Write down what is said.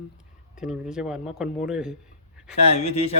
ที่นี่วิถีชาวบ้านมาก่อนหมู่เลย ใช่วิถีชาว